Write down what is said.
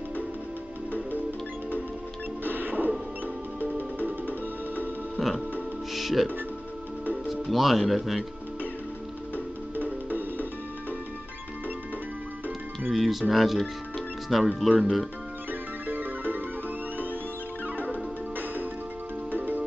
Huh. Shit. It's blind, I think. Maybe use magic, because now we've learned it.